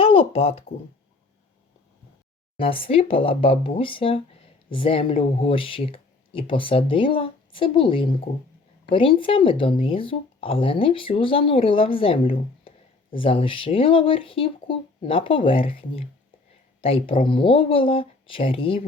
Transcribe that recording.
Лопатку. Насипала бабуся землю в горщик і посадила цибулинку. Корінцями донизу, але не всю занурила в землю. Залишила верхівку на поверхні та й промовила чарівні.